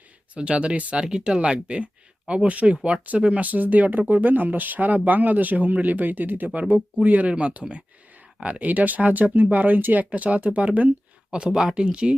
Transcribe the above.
So যাদের এই সার্কিটটা লাগবে অবশ্যই হোয়াটসঅ্যাপে মেসেজ দিয়ে অর্ডার করবেন। আমরা সারা বাংলাদেশে হোম ডেলিভারিতে দিতে পারবো কুরিয়ারের মাধ্যমে। আর এইটার সাহায্যে আপনি 12 ইঞ্চি একটা চালাতে পারবেন অথবা 8 ইঞ্চি।